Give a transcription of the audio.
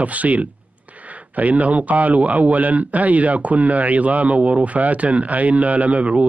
التفصيل، فإنهم قالوا أولا: أإذا كنا عظاما ورفاتا أئنا لمبعوثون.